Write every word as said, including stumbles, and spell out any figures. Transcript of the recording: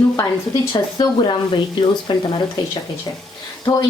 પાંચસોથી છસો ગ્રામ weight loss પણ તમારો થઈ શકે છે. તો.